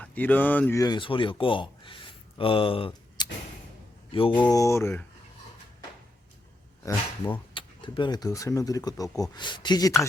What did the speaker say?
이런 유형의 소리였고, 요거를 뭐 특별하게 더 설명드릴 것도 없고, 디지털.